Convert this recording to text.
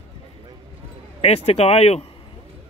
Este caballo.